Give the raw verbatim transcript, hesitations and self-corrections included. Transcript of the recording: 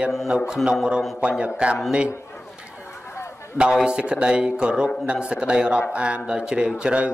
នៅក្នុងរោងបញ្ញកម្មនេះ ដោយសេចក្តីគោរពនិងសេចក្តីរាប់អានដ៏ជ្រាលជ្រៅ។